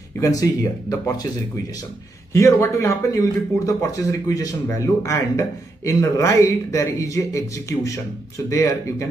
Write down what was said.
You can see here the purchase requisition. Here what will happen, you will be put the purchase requisition value, and in right there is a execution. So there you can